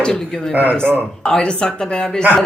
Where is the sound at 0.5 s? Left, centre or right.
Right.